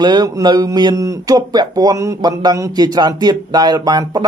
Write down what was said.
លើនៅមានជាប់ពាក់ព័ន្ធបណ្ដឹងជាច្រើនទៀតដែលបានប្តឹង។